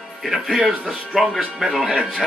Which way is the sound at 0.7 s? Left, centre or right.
Centre.